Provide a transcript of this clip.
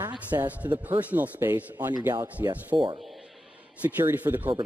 Access to the personal space on your Galaxy S4. Security for the corporate.